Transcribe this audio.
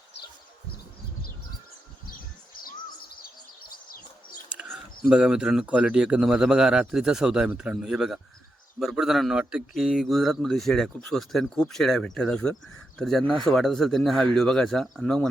बघा मित्रांनो, क्वालिटी एक नंबर. बघा, रात्रीचा सौदा आहे मित्रांनो. हे बघा, भरपूर जणांना वाटतं की गुजरातमध्ये शेळ्या खूप स्वस्त आणि खूप शेळ्या भेटतात असं. तर ज्यांना असं वाटत असेल त्यांनी हा व्हिडिओ बघायचा आणि मग.